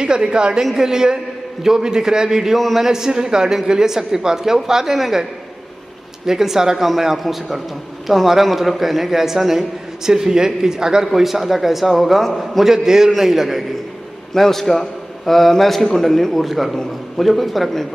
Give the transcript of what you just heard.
ठीक है, रिकॉर्डिंग के लिए जो भी दिख रहा है वीडियो में, मैंने सिर्फ रिकॉर्डिंग के लिए शक्तिपात किया, वो फ़ायदे में गए, लेकिन सारा काम मैं आँखों से करता हूँ। तो हमारा मतलब कहने का ऐसा नहीं, सिर्फ ये कि अगर कोई साधक ऐसा होगा मुझे देर नहीं लगेगी, मैं उसकी कुंडलिनी ऊर्ज कर दूँगा, मुझे कोई फ़र्क नहीं पड़ता।